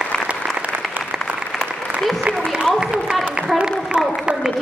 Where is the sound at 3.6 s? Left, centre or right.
Centre.